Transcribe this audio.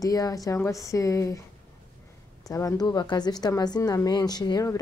Cyangwa se nzaba ndubaka, zifite amazina menshi rero.